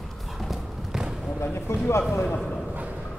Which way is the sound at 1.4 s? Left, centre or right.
Left.